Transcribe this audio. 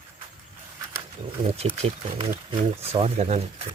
มันชิดๆ มันซ้อนกันนั่น